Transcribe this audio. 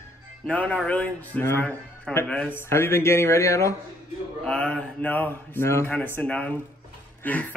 No, not really. Just No. try my best. Have you been getting ready at all? No. Just No. Kind of sitting down, being